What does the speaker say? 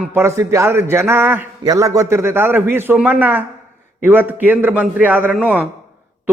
ಪರಿಸ್ಥಿತಿ. ಆದರೆ ಜನ ಎಲ್ಲ ಗೊತ್ತಿರ್ತೈತೆ. ಆದರೆ ವಿ ಸೋಮಣ್ಣ ಇವತ್ತು ಕೇಂದ್ರ ಮಂತ್ರಿ ಆದ್ರೂ.